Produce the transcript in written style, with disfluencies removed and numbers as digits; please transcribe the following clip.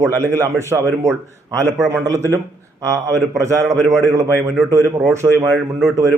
അല്ലെങ്കിൽ അമിത്ഷാ വരുമ്പോൾ ആലപ്പുഴ മണ്ഡലത്തിലും അവർ പ്രചാരണ പരിപാടികളുമായി മുന്നോട്ട് വരും, റോഡ് ഷോയുമായി മുന്നോട്ട് വരും.